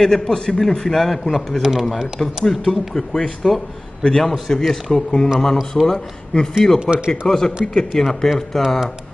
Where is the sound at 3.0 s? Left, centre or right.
Centre.